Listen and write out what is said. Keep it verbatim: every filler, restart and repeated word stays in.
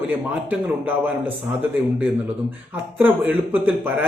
വലിയ മാറ്റങ്ങൾ ഉണ്ടാവാനുള്ള സാധ്യതയുണ്ട് എന്നുള്ളതും അത്ര എളുപ്പത്തിൽ പരാ.